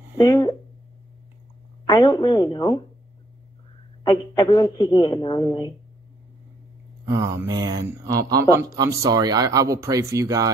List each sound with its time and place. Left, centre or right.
0.2 s a man's voice: centre
1.9 s a man's voice: centre
4.0 s a man's voice: centre
7.1 s speech: centre